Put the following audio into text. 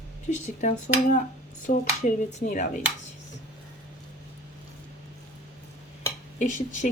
Piştikten sonra soğuk şerbetini ilave edeceğiz. Eşit.